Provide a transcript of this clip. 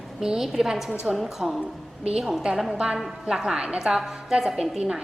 มีผลิตภัณฑ์ชุมชนของดีของแต่ละหมู่บ้านหลากหลายนะเจ้า จะเป๋นตี้ไหน